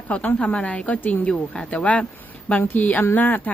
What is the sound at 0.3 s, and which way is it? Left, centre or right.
Speech, left.